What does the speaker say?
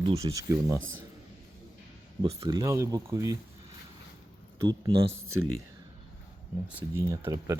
Душечки у нас бо стріляли бокові. Тут у нас цілі. Ну, сидіння треба.